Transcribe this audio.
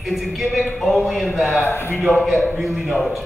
It's a gimmick only in that we don't yet really know what to